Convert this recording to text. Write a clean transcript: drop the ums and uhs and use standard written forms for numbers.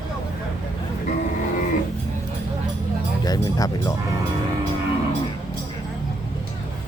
เดี๋ยวแอดมินพาไปเลาะ